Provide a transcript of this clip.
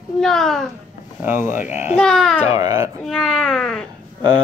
No. I was like, ah, no. It's all right. No.